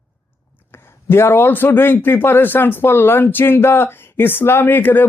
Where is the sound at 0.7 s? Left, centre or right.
Left.